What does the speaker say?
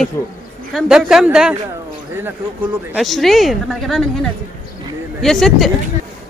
ده بكام ده؟ هنا كله ب 20. طب ما أنا جايباها من هنا دي. يا ست.